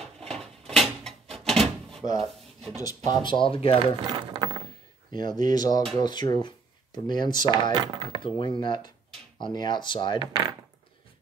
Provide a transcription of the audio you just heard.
But it just pops all together. You know, these all go through from the inside with the wing nut on the outside.